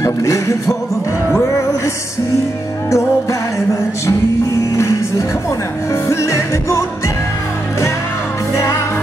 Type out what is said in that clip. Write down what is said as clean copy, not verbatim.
I'm living for the world to see nobody but Jesus. Come on now. Let me go down, down, down.